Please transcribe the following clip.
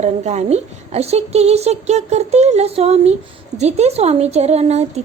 गामी, अशक्य ही शक्य करतील स्वामी. जिथे स्वामी चरण.